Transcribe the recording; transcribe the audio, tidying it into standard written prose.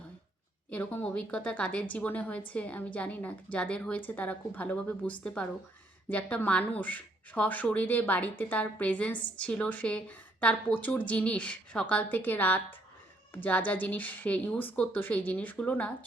এরকম অভিজ্ঞতা কাদের জীবনে হয়েছে আমি জানি না, যাদের হয়েছে তারা খুব ভালোভাবে বুঝতে পারো যে একটা মানুষ সশরীরে বাড়িতে তার প্রেজেন্স ছিল, সে তার প্রচুর জিনিস সকাল থেকে রাত যা যা জিনিস সে ইউজ করতো সেই জিনিসগুলো না।